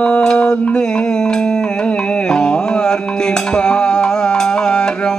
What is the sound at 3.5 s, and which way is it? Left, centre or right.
Music, centre.